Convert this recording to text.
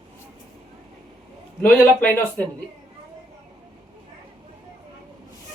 Blouse ఇలా plain వస్తుంది ఇది.